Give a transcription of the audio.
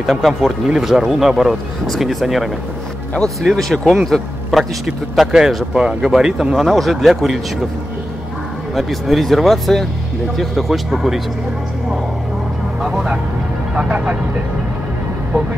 Там комфортнее, или в жару, наоборот, с кондиционерами. А вот следующая комната практически такая же по габаритам, но она уже для курильщиков. Написано «Резервация для тех, кто хочет покурить».